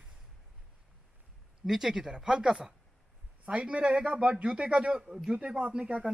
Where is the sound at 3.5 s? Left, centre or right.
Right.